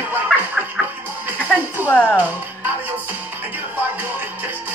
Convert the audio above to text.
And twirl.